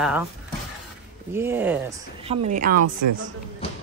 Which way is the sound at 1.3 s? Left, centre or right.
Centre.